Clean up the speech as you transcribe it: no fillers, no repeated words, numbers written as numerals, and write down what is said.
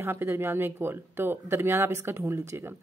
यहाँ पे दरमियान में एक गोल, तो दरमियान आप इसका ढूंढ लीजिएगा।